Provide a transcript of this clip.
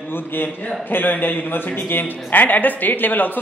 Youth Games, Khelo India University Games, and at the state level also.